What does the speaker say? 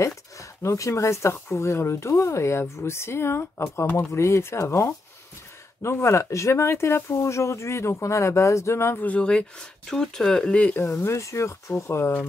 Donc il me reste à recouvrir le dos et à vous aussi, hein. Après, à moins que vous l'ayez fait avant. Donc voilà, je vais m'arrêter là pour aujourd'hui. Donc on a la base. Demain, vous aurez toutes les mesures pour